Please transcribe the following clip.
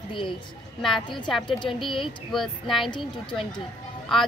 The age. Matthew chapter 28 verse 19 to 20. Our